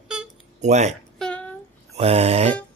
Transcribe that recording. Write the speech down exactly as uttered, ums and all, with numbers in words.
What? What?